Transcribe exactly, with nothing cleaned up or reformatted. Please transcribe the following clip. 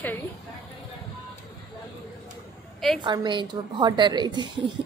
एक और मैं तो बहुत डर रही थी।